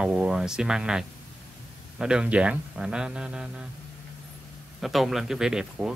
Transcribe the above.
Màu xi măng này nó đơn giản và nó tôn lên cái vẻ đẹp của.